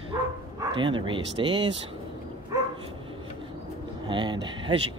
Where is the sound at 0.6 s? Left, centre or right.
Centre.